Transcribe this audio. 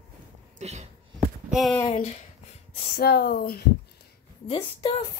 And so this stuff.